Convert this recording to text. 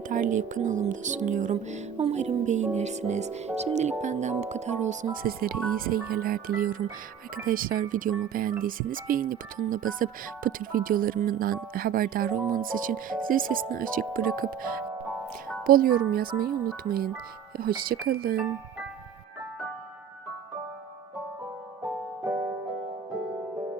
Derleyip kanalımda sunuyorum. Umarım beğenirsiniz. Şimdilik benden bu kadar olsun. Sizlere iyi seyirler diliyorum. Arkadaşlar, videomu beğendiyseniz beğeni butonuna basıp bu tür videolarımdan haberdar olmanız için zil sesini açık bırakıp bol yorum yazmayı unutmayın. Hoşçakalın.